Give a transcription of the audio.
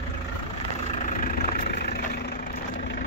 (no speech)